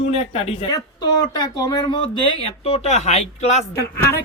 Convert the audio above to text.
একটা ডিজাইন, এতটা কমের মধ্যে এতটা হাই ক্লাস। আরেক।